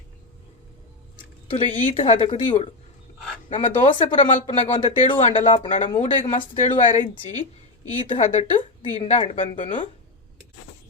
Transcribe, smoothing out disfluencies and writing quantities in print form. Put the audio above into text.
ತುಲೆ ಈತ್ ಹದಕು ದೀವೊಡು. ನಮ್ಮ ದೋಸೆ ಪೂರ ಮಲ್ಪುನಾಗ ಒಂತೆ ತೆಳು ಅಂಡಲ ಆಪುಂಡು, ಆಂಡ ಮೂಡೆಗ್ ಮಸ್ತ್ ತೆಳು ಆಯೆರೆ ಇಜ್ಜಿ. ಈತ್ ಹದಟ್ ದೀಂಡ ಅಂಡ್ ಬಂದನು.